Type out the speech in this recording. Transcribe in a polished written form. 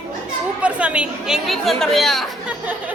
Super சாமி, எங்க வீட்டுக்கு வந்துடுறியா?